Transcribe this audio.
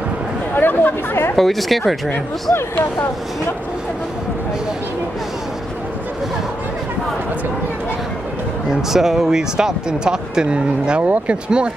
But we just came for a train. And so we stopped and talked, and now we're walking some more.